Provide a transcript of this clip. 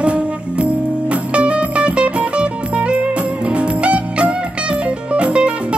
(no speech)